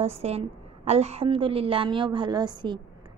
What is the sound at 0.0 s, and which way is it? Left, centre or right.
A woman's voice, right.